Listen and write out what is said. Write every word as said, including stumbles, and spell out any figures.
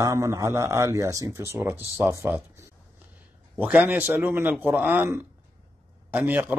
على آل ياسين في سورة الصافات. وكان يسألون من القرآن أن يقرأ.